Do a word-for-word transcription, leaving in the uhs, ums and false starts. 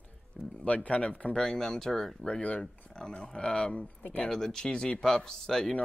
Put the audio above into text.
Like kind of comparing them to regular, I don't know, um, you know, the cheesy puffs that you normally.